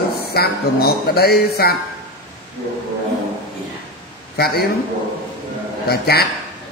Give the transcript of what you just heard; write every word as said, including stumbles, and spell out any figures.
សត្វក្រមុកក្តី សត្វសត្វអីនោះ តាចាត់។